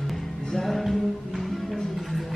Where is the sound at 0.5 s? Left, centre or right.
Centre.